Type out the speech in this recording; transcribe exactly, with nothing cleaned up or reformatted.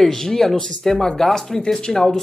Energia no sistema gastrointestinal do